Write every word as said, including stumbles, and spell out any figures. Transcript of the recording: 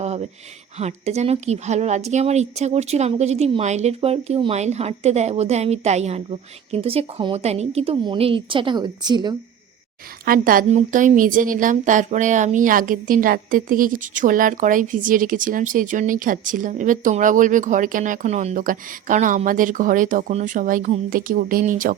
হবে। হাঁটতে যেন কী ভালো। আজকে আমার ইচ্ছা করছিল আমাকে যদি মাইলের পর কেউ মাইল হাঁটতে দেয়, বোধহয় আমি তাই হাঁটবো, কিন্তু সে ক্ষমতা নেই, কিন্তু মনের ইচ্ছাটা হচ্ছিলো। আর দাঁত মুখ তো আমি মেজে নিলাম। তারপরে আমি আগের দিন রাত্রের থেকে কিছু ছোলার কড়াই ভিজিয়ে রেখেছিলাম, সেই জন্যই খাচ্ছিলাম। এবার তোমরা বলবে ঘর কেন এখন অন্ধকার, কারণ আমাদের ঘরে তখনও সবাই ঘুম থেকে ওঠেনি। যখন।